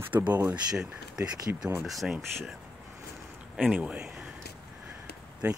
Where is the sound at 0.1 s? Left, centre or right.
Right.